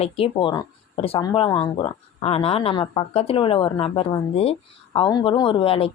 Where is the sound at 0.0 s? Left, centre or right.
Left.